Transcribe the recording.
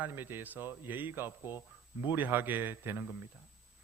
하나님에 대해서 예의가 없고 무례하게 되는 겁니다.